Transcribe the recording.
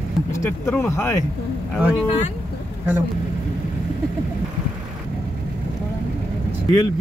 Mister Tarun, hi. Hello. Hello. Real.